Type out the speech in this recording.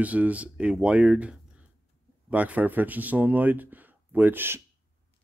Uses a wired backfire prevention solenoid, which